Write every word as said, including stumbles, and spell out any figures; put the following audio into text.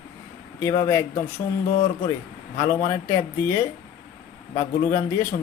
এভাবে একদম সুন্দর করে ভালো মানের ট্যাপ দিয়ে বা গ্লুগান দিয়ে সুন্দর।